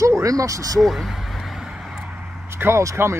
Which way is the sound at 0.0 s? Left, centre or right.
Right.